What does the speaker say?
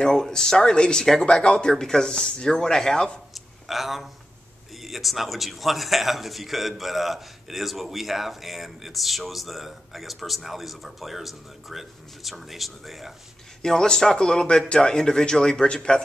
You know, sorry, ladies, you gotta go back out there because you're what I have. It's not what you'd want to have if you could, but it is what we have, and it shows the, I guess, personalities of our players and the grit and determination that they have. You know, let's talk a little bit individually. Bridget.